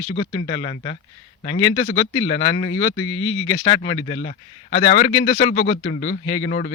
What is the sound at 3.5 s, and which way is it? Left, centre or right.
A man's voice, left.